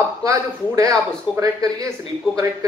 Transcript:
आपका जो फूड है आप उसको करेक्ट करिए, स्लीप को करेक्ट।